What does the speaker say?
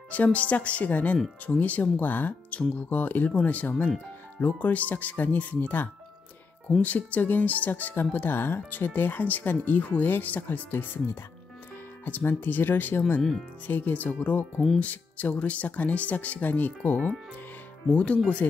시험 시작 시간은 종이 시험과 중국어, 일본어 시험은 로컬 시작 시간이 있습니다. 공식적인 시작 시간보다 최대 1시간 이후에 시작할 수도 있습니다. 하지만 디지털 시험은 세계적으로 공식적으로 시작하는 시작 시간이 있고 모든 곳에.